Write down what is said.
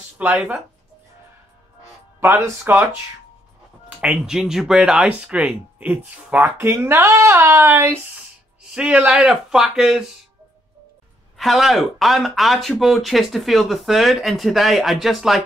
Flavour, butterscotch, and gingerbread ice cream. It's fucking nice! See you later, fuckers! Hello, I'm Archibald Chesterfield III, and today I'd just like